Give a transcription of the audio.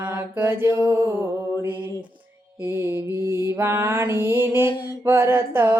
રાખજો રે. એવી વાણીને વરત.